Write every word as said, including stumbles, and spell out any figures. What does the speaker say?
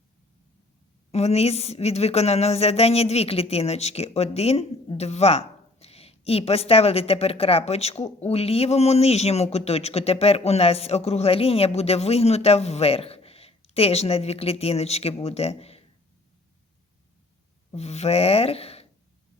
Вниз від виконаного завдання дві клітиночки. Один, два. І поставили тепер крапочку у лівому нижньому куточку. Тепер у нас округла лінія буде вигнута вверх. Теж на дві клітиночки буде. Вверх.